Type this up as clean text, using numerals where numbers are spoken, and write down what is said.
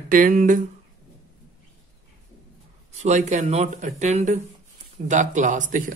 Attend, so I can not attend the class. देखिए।